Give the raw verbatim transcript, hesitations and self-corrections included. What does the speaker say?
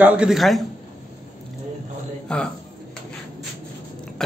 निकाल के दिखाएं। हाँ।